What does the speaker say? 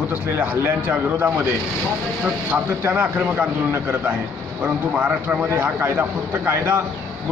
होत असलेल्या हल्ल्यांच्या विरोधामध्ये सातत्यानं आक्रमक आंदोलनं करत आहे. परंतु महाराष्ट्रामध्ये हा कायदा फक्त कायदा.